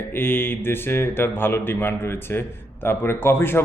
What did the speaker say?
এই দেশে এটার ভালো ডিমান্ড রয়েছে। তারপরে কফি শপ।